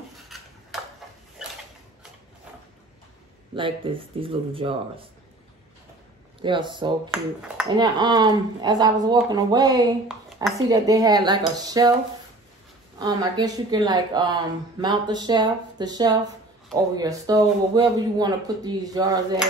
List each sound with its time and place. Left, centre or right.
0.3 s a sound: centre
3.5 s speech: centre
6.4 s speech: centre
7.1 s speech: centre
13.0 s speech: centre